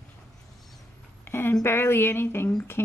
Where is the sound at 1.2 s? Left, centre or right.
Left.